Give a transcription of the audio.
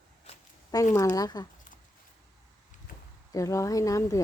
แป้งมันแล้วค่ะ เดี๋ยวรอให้น้ำเดือด